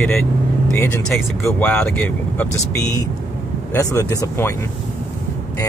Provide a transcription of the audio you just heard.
That the engine takes a good while to get up to speed. That's a little disappointing.